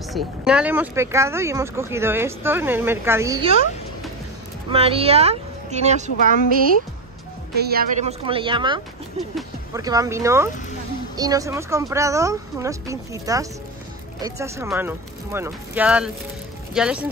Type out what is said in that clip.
Sí. Al final hemos pecado y hemos cogido esto en el mercadillo. María tiene a su Bambi, que ya veremos cómo le llama, porque Bambi no. Y nos hemos comprado unas pincitas hechas a mano. Bueno, ya les